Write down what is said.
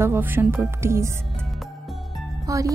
Option for teas. और।